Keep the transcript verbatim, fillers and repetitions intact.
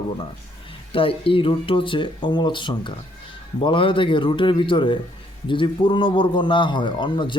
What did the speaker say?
না। তাই এই রুটটা হচ্ছে অমূলদ সংখ্যা। বলা হয়ে থাকে, রুটের ভিতরে যদি পূর্ণবর্গ না হয়, অন্য যে।